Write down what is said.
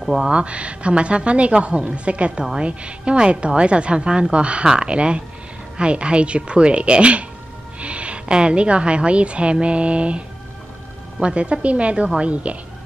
果，同埋襯翻呢個紅色嘅袋，因為袋就襯翻個鞋呢，係絕配嚟嘅。呢個係可以斜孭，或者側邊孭都可以嘅。